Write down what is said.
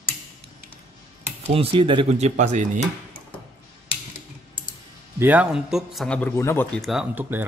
Fungsi dari kunci pas ini, dia untuk sangat berguna buat kita untuk daerah.